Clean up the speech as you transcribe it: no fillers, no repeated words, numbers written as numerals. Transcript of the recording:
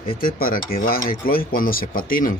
Este es para que baje el clutch cuando se patinan.